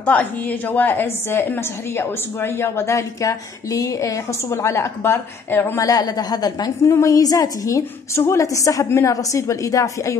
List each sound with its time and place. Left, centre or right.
0.0 s a woman's voice: centre
5.8 s a woman's voice: left
6.9 s a woman's voice: left